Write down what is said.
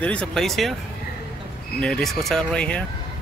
There is a place here near this hotel right here.